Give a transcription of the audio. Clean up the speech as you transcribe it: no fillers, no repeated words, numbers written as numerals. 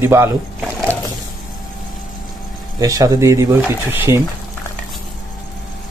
দিব আলু, এর সাথে দিয়ে দিব কিছু শিম।